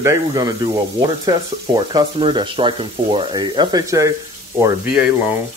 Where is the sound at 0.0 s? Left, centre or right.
Centre.